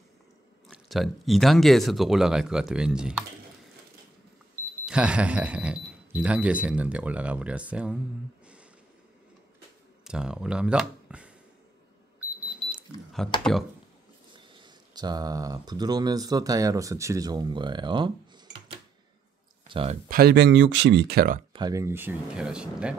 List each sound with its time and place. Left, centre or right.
0.7 s speech: centre
4.8 s speech: centre
10.0 s speech: centre
12.4 s a sound: centre
13.4 s speech: centre
14.3 s speech: centre
20.1 s speech: right
21.5 s speech: centre